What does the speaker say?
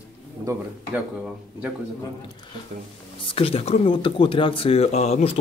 Добре, дякую вам. Дякую за коментар. Щасливо. Скажите, а кроме вот такой вот реакции, ну что